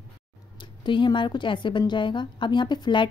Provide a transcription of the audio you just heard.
तो ये हमारा कुछ ऐसे बन जाएगा। अब यहाँ पे फ्लैट।